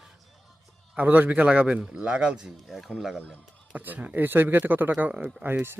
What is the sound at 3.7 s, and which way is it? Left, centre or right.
Speech, right.